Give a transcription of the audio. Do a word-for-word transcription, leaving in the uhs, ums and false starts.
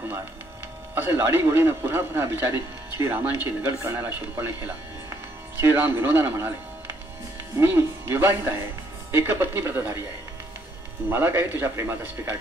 कुमार, असं लाडीगोडीनं पुन्हा पुन्हा विचारित श्रीरामांची लगट करण्याला शूर्पणखेला. श्रीराम विनोदानं म्हणाले, मी विवाहित आहे, एकपत्नी व्रतधारी आहे. मला काही तुझ्या प्रेमाचा स्वीकार.